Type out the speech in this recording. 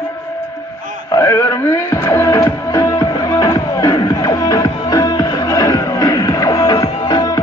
हाय गर्मी।